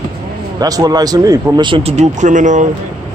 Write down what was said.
That's what license means. Permission to do criminal.